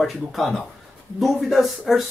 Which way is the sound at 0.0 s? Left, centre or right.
Centre.